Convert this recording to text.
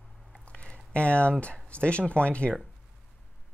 And station point here.